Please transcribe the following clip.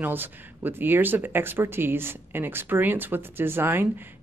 With years of expertise and experience with design.